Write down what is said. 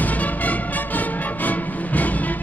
(no speech)